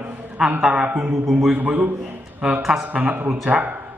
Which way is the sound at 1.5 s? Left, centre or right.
Right.